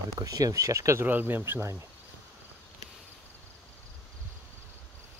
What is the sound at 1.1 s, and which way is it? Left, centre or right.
Speech, right.